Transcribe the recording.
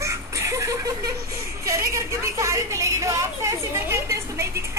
खड़े करके दिखा रहे थे, लेकिन वो आप है सीधा करते, उसको नहीं दिखा।